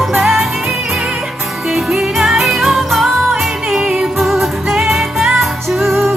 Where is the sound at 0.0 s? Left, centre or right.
Centre.